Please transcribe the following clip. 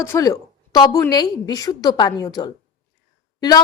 হলেও তবু নেই বিশুদ্ধ পানীয় জল।